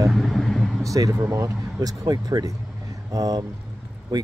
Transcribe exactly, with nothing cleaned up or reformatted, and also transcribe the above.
State of Vermont was quite pretty. Um, we